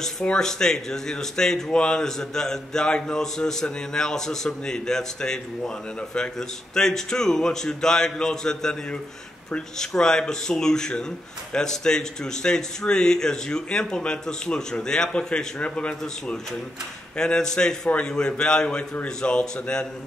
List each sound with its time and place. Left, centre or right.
0.2 s speech: centre
17.2 s speech: centre